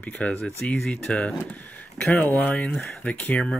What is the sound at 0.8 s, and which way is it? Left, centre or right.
Speech, centre.